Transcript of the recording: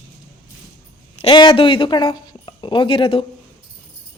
ಏ, ಅದು ಇದು ಕಣೋ ಹೋಗಿರೋದು.